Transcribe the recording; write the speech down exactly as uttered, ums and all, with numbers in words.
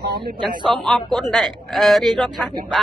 ចឹងសូមអរគុណដែលរាជរដ្ឋាភិបាល។